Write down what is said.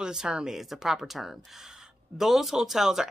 The term is, the proper term. Those hotels are